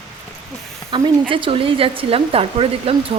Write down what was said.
আমি নিচে চলেই যাচ্ছিলাম, তারপরে দেখলাম।